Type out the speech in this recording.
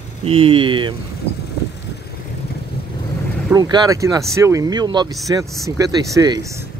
E para um cara que nasceu em 1956.